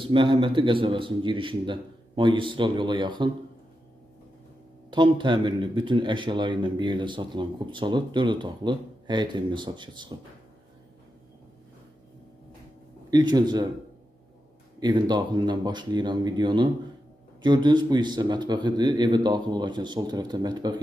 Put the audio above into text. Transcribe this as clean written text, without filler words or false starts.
Məhəmmədli qəsəbəsinin girişində magistral yola yaxın tam təmirli, bütün əşyaları ilə bir yerdə satılan kupçalı 4 otaqlı həyət evimiz satışa çıxıb. İlk öncə evin daxilindən başlayıram videonu. Gördüyünüz bu hissə mətbəxidir. Evə daxil olarkən sol tərəfdə mətbəx.